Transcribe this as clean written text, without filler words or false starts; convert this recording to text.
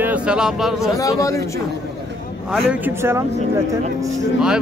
Selamlar olsun. Selamünaleyküm. Aleyküm selam cümleten.